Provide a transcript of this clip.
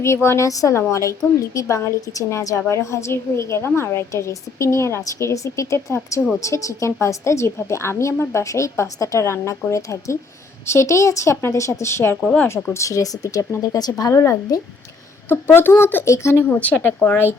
Everyone, আসসালামু আলাইকুম। লিপি বাঙালি কিচেনে আজ আবারও হাজির হয়ে গেলাম আরও একটা রেসিপি নিয়ে। আর আজকের রেসিপিতে থাকছে হচ্ছে চিকেন পাস্তা। যেভাবে আমি আমার বাসায় এই পাস্তাটা রান্না করে থাকি সেটাই আজকে আপনাদের সাথে শেয়ার করবো। আশা করছি রেসিপিটি আপনাদের কাছে ভালো লাগবে। তো প্রথমত এখানে হচ্ছে একটা কড়াই।